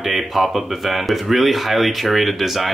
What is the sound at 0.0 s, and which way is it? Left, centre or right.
Speech, centre.